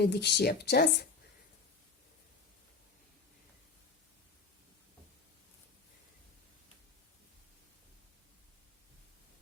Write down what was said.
Dikişi yapacağız.